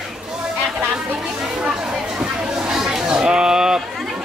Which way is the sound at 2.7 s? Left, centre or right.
Centre.